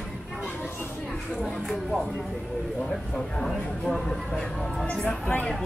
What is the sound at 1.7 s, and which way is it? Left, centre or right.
A woman's voice, centre.